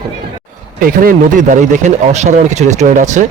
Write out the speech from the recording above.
এখানে নদীর ধারেই দেখেন অসাধারণ কিছু রেস্টুরেন্ট আছে।